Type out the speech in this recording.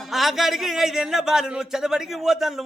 ఆఖరికి 5 ఏళ్ల బాలును చదవడికి పోతాను.